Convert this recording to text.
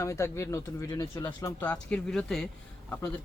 আমি তাকবীর, নতুন ভিডিও নিয়ে চলে আসলাম। তো আজকের ভিডিওতে আপনাদের